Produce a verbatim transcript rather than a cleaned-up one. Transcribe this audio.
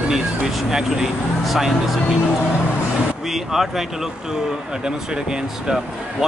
Which actually signed this agreement. We are trying to look to uh, demonstrate against uh, what